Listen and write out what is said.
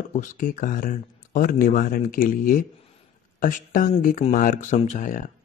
उसके कारण और निवारण के लिए अष्टांगिक मार्ग समझाया।